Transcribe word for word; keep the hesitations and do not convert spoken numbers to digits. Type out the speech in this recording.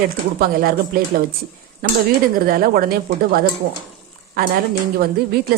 எடுத்து கொடுப்பாங்க எல்லாருக்கும் பிளேட்டில் வச்சு. நம்ம வீடுங்கிறதால உடனே போட்டு வதக்குவோம். அதனால் நீங்கள் வந்து வீட்டில்.